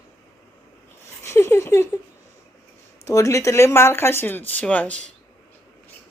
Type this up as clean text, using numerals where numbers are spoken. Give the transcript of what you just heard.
तोडली तर लय मार खाशील शिवांश.